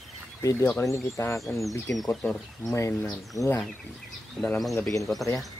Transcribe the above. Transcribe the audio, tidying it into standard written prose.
Video kali ini kita akan bikin kotor mainan lagi. Udah lama nggak bikin kotor ya.